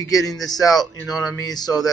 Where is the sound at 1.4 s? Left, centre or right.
Left.